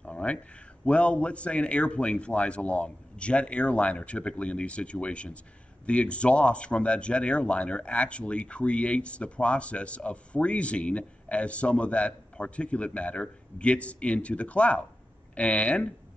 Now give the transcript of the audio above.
All right. Well, let's say an airplane flies along, jet airliner typically in these situations. The exhaust from that jet airliner actually creates the process of freezing as some of that particulate matter gets into the cloud. And